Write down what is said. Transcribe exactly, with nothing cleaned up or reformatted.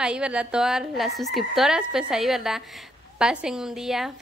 Ahí, ¿verdad? Todas las suscriptoras, pues ahí, ¿verdad? Pasen un día.